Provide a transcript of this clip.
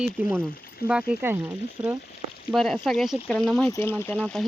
येते म्हणून, बाकी काय नाही दुसरं. बऱ्या सगळ्या शेतकऱ्यांना माहिती आहे म्हणते ना आता.